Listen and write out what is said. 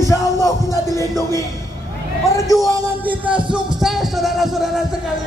Insya Allah kita dilindungi. Perjuangan kita sukses, saudara-saudara sekalian.